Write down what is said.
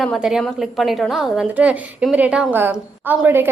நம்ம தெரியாமல் கிளிக் பண்ணிட்டோம்னா அது வந்துட்டு இமிடியேட்டாக அவங்களுடைய.